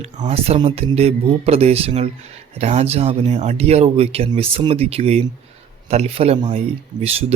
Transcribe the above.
ആശ്രമത്തിന്റെ ഭൂപ്രദേശങ്ങൾ രാജാവിന് അടിയറവ് വയ്ക്കാൻ വിസമ്മതിക്കുകയും തൽഫലമായി വിശുദ്ധ.